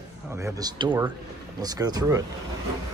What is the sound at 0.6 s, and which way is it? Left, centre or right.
Speech, centre.